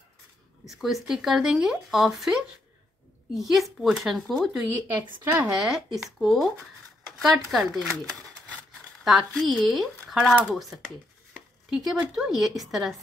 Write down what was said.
इसको स्टिक कर देंगे और फिर इस पोर्शन को जो ये एक्स्ट्रा है इसको कट कर देंगे ताकि ये खड़ा हो सके। ठीक है बच्चों, ये इस तरह से।